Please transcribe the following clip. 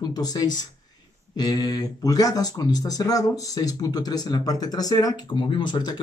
6 pulgadas cuando está cerrado, 6.3 en la parte trasera, que como vimos ahorita que